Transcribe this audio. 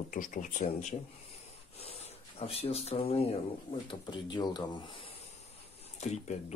То, что в центре. А все остальные, ну, это предел там 3-5.